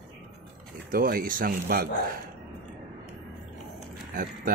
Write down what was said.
Ito ay isang bag. At